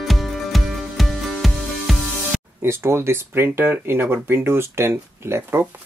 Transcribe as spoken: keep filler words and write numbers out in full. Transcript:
Install this printer in our Windows ten laptop.